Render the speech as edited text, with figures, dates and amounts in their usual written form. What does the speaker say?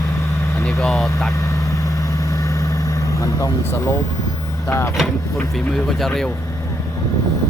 อันนี้ก็ตัก มันต้อง slope ถ้าคนฝีมือก็จะเร็ว